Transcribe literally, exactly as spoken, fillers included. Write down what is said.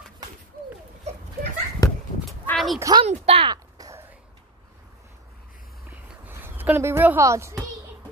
And he comes back. It's gonna be real hard.